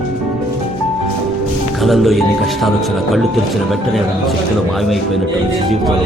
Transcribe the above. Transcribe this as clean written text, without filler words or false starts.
కలల్లో ఎన్ని కష్టాలు వచ్చినా కళ్ళు తెరిచిన వెంటనే అవన్నీ చిటికలో మాయమైపోయినట్టు నిజ జీవితంలో.